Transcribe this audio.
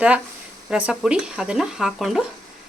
ರಸ ಪುಡಿ ಅದನ್ನು ಹಾಕ್ಕೊಂಡು.